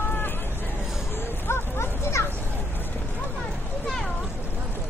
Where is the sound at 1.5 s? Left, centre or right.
Left.